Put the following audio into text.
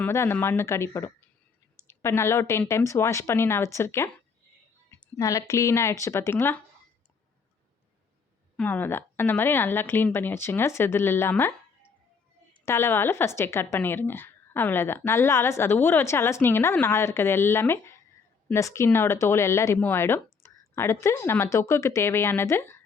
போது அந்த மண்ணுக்கு அடிப்படும். இப்போ நல்லா ஒரு 10 டைம்ஸ் வாஷ் பண்ணி நான் வச்சுருக்கேன். நல்லா க்ளீனாக ஆகிடுச்சு பார்த்திங்களா? அவ்வளோதான். அந்த மாதிரி நல்லா க்ளீன் பண்ணி வச்சுங்க, செதில் இல்லாமல். தலைவால் ஃபஸ்ட்டே கட் பண்ணிடுங்க. அவ்வளோதான். நல்லா அதை ஊற வச்சு அலசுனிங்கன்னா அது மேலே இருக்கிறது எல்லாமே இந்த ஸ்கின்னோட தோல் எல்லாம் ரிமூவ் ஆகிடும். அடுத்து நம்ம தொக்குக்கு தேவையானது.